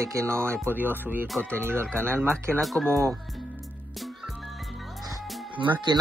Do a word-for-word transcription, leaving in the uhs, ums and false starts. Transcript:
Que no he podido subir contenido al canal, más que nada como más que nada.